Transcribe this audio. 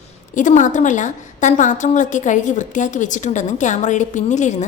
ഇത് മാത്രമല്ല, താൻ പാത്രങ്ങളൊക്കെ കഴുകി വൃത്തിയാക്കി വെച്ചിട്ടുണ്ടെന്നും ക്യാമറയുടെ പിന്നിലിരുന്ന്